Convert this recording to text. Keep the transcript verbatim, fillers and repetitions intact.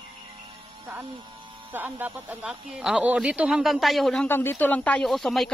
Saan, saan dapat ang akin? Ah, oo, dito hanggang tayo, hanggang dito lang tayo, oh, sa may.